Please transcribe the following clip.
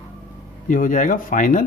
ये हो जाएगा फाइनल।